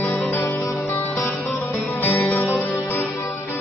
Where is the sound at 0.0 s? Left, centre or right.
Left.